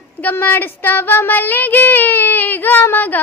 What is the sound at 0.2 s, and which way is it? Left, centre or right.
A woman's voice, left.